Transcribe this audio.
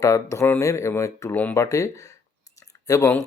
ধরনের এবং একটু লম্বাটে এবং।